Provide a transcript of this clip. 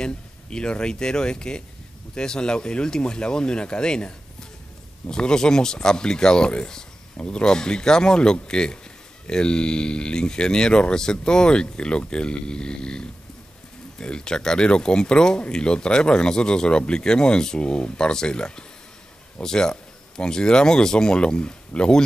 Y lo reitero, es que ustedes son el último eslabón de una cadena. Nosotros somos aplicadores. Nosotros aplicamos lo que el ingeniero recetó, lo que el chacarero compró y lo trae para que nosotros se lo apliquemos en su parcela. O sea, consideramos que somos los últimos.